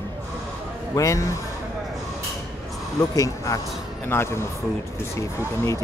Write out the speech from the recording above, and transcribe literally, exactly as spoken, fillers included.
When looking at an item of food to see if you can eat